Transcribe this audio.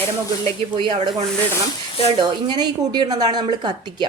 നേരെ മുകളിലേക്ക് പോയി അവിടെ കൊണ്ടിടണം കേട്ടോ. ഇങ്ങനെ ഈ കൂട്ടിയിടുന്നതാണ് നമ്മൾ കത്തിക്കുക.